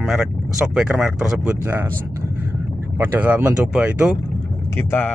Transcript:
Merek shockbreaker merek tersebut. Nah, pada saat mencoba itu kita